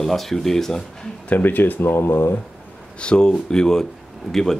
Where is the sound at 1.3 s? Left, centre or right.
Left.